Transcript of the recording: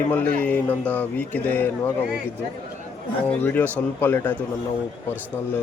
ಟೈಮಲ್ಲಿ ಇನ್ನೊಂದು ವೀಕ್ ಇದೆ ಅನ್ನುವಾಗ ಹೋಗಿದ್ದು. ವಿಡಿಯೋ ಸ್ವಲ್ಪ ಲೇಟ್ ಆಯಿತು, ನನ್ನ ಪರ್ಸ್ನಲ್.